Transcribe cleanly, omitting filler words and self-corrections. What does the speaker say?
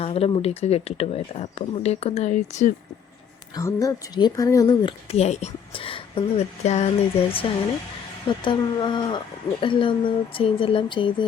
രാവിലെ മുടിയൊക്കെ കെട്ടിയിട്ട് പോയത്. അപ്പം മുടിയൊക്കെ ഒന്ന് അഴിച്ച് ഒന്ന് ചുരുക്കി പറഞ്ഞാൽ ഒന്ന് വൃത്തിയായി, ഒന്ന് വൃത്തിയാകാമെന്ന് വിചാരിച്ച് അങ്ങനെ മൊത്തം എല്ലാം ഒന്ന് ചേഞ്ചെല്ലാം ചെയ്ത്.